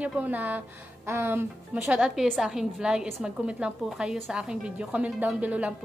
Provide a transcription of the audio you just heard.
Nyo po na ma-shoutout kayo sa aking vlog is mag-comment lang po kayo sa aking video. Comment down below lang po.